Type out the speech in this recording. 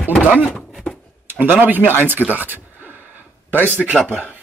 Und dann habe ich mir eins gedacht. Da ist eine Klappe.